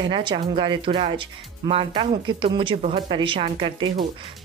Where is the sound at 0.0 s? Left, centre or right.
Right.